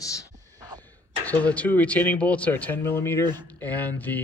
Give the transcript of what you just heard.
So the two retaining bolts are 10 millimeter and the